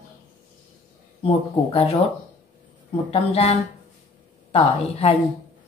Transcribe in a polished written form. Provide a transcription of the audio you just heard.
Một củ cà rốt, 100 g tỏi, hành.